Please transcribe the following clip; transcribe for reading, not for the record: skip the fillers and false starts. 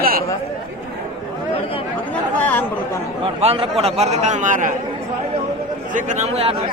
ನೋಡ್, ಬಂದ್ರ ಕೊಡ, ಬರ್ದಕ್ಕ ಮಾರ ಸಿಕ್ಕ ನಮಗೂ ಯಾರು.